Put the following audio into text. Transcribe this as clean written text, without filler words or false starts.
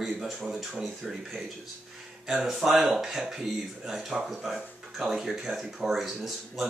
Read much more than 20, 30 pages. And a final pet peeve, and I talked with my colleague here, Kathy Pories, and this one